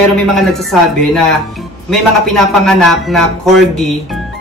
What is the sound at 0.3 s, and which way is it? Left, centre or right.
Speech, centre.